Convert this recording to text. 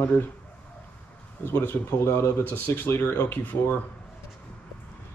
Is what it's been pulled out of. It's a 6-liter LQ4.